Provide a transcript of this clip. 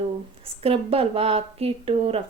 Scrub ಅಲ್ವಾ, ಅಕ್ಕಿ ಹಿಟ್ಟು.